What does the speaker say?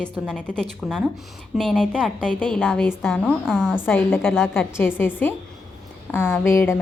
చేస్తుందని అయితే తెచ్చుకున్నాను. నేనైతే అట్ట అయితే ఇలా వేస్తాను, సైడ్లకు అలా కట్ చేసేసి వేయడం.